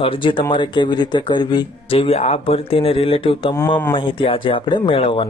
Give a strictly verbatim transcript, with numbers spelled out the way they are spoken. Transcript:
અરજી તમારે કેવી રીતે કરવી જેવી આ ભરતીને રિલેટિવ તમામ માહિતી આજે આપણે મેળવવાના.